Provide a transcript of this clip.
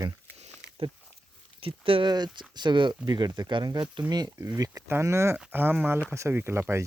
तर तिथंच सगळं बिघडतं, कारण का तुम्ही विकताना हा माल कसा विकला पाहिजे.